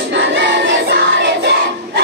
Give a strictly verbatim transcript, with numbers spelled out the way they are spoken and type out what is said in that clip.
Düşmanın esarete.